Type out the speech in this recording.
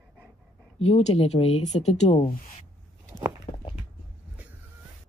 Your delivery is at the door.